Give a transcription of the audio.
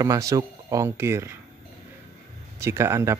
Termasuk ongkir. Jika Anda